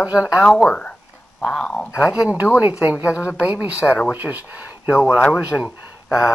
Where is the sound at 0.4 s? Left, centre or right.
Centre.